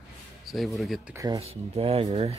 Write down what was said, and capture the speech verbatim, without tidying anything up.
Was able to get the Craftsman bagger.